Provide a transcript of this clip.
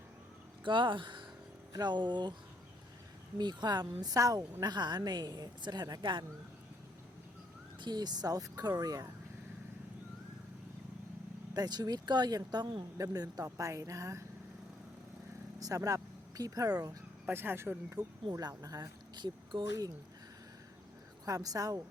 ก็ เรา มีความเศร้านะคะในสถานการณ์ ที่ South Korea แต่ชีวิตก็ยังต้องดำเนินต่อไปนะคะ สำหรับ people ประชาชนทุกหมู่เหล่านะคะ keep going ความเศร้า